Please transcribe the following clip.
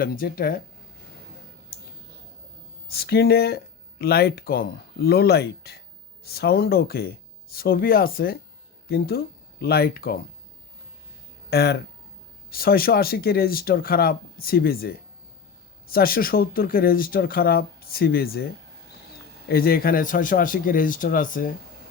যেটা স্ক্রিনে লাইট কম, low light, sound ওকে, ছবি আছে কিন্তু লাইট কম। এর 680 কে রেজিস্টার খারাপ সিবেজে, 470 কে রেজিস্টার খারাপ সিবেজে। এই যে এখানে 680 কে রেজিস্টার আছে।